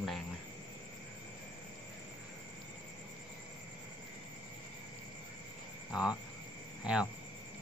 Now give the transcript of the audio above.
Đàn nè. Đó, thấy không?